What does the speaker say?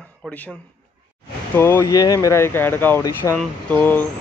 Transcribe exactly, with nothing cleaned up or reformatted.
Audition. तो ये है मेरा एक ऐड का ऑडिशन। तो।